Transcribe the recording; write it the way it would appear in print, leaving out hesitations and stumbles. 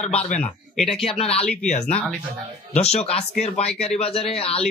বাড়বে না। এটা কি আপনার আলি পেঁয়াজ না? দর্শক, আজকের পাইকারি বাজারে আলি।